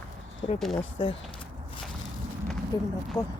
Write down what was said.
무릎이 났어요. 무릎이 났고.